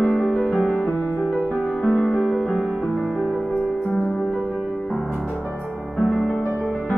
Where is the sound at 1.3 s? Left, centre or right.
Right.